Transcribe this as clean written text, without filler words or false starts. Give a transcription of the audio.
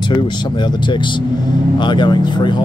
2, which some of the other techs are going 3 hole.